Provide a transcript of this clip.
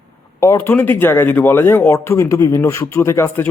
অর্থনৈতিক জায়গায় যদি বলা যায়, অর্থ কিন্তু বিভিন্ন সূত্র থেকে আসতে।